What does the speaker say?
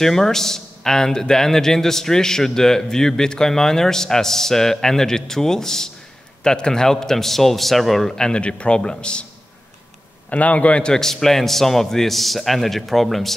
Consumers and the energy industry should view Bitcoin miners as energy tools that can help them solve several energy problems. And now I'm going to explain some of these energy problems.